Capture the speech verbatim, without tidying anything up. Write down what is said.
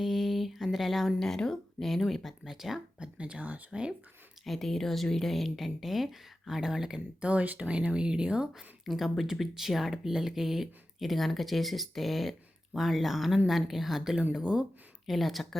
అందరు ఎలా ఉన్నారు? నేను మీ పద్మజ, పద్మజ హౌస్ వైఫ్. అయితే ఈరోజు వీడియో ఏంటంటే ఆడవాళ్ళకి ఎంతో ఇష్టమైన వీడియో. ఇంకా బుజ్జి బుజ్జి ఆడపిల్లలకి ఇది కనుక చేసిస్తే వాళ్ళ ఆనందానికి హద్దులుండవు. ఇలా చక్కగా.